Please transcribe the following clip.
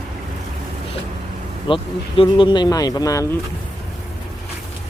รถรุ่นใหม่ๆประมาณ